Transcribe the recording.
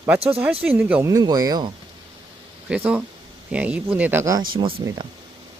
맞춰서 할 수 있는 게 없는 거예요. 그래서 그냥 이분에다가 심었습니다.